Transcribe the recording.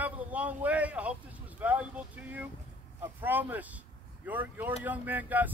Traveled a long way. I hope this was valuable to you. I promise your young man got.